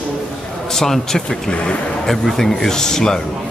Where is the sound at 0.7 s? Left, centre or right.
Centre.